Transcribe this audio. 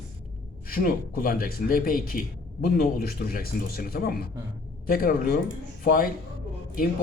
Şunu kullanacaksın. LP2. Bunu oluşturacaksın dosyanı, tamam mı? Hı. Tekrar alıyorum. File, import.